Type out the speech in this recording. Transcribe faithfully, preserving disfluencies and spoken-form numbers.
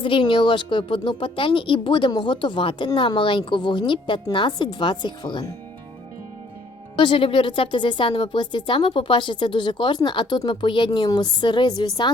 Зрівнюю ложкою по дну пательні і будемо готувати на маленькому вогні п'ятнадцять-двадцять хвилин. Дуже люблю рецепти з вівсяними пластівцями. По-перше, це дуже корисно, а тут ми поєднуємо сири з вівсянкою.